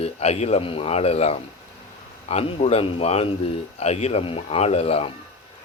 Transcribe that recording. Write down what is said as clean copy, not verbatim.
அகிலம் ஆளலாம். அன்புடன் வாழ்ந்து அகிலம் ஆளலாம்.